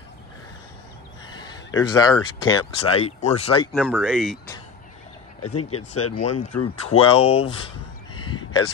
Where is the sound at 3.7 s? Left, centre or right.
Centre.